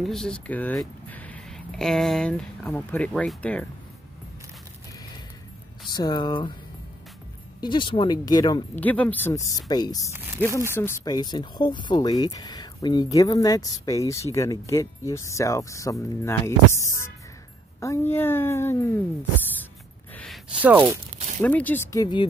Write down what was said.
This is good. And I'm gonna put it right there. So you just want to give them some space. Give them some space, and hopefully when you give them that space, you're going to get yourself some nice onions. So let me just give you